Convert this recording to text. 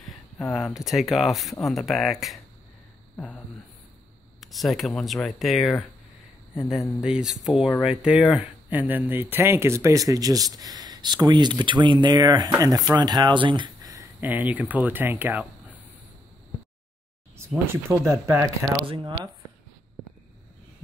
to take off on the back. Second one's right there, and then these four right there, and then the tank is basically just squeezed between there and the front housing, and you can pull the tank out. So once you pulled that back housing off,